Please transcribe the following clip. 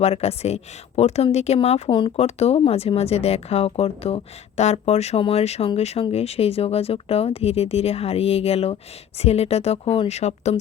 কাছে। প্রথম দিকে মা ফোন করতো, মাঝে মাঝে দেখাও করতো। তারপর সময়ের সঙ্গে সঙ্গে সেই যোগাযোগটাও ধীরে ধীরে হারিয়ে গেল। ছেলেটা তখন সপ্তম।